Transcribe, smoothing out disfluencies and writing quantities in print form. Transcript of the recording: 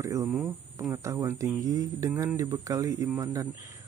Berilmu pengetahuan tinggi dengan dibekali iman dan.